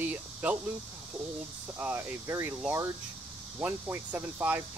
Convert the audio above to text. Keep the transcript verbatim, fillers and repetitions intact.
The belt loop holds uh, a very large one point seven five.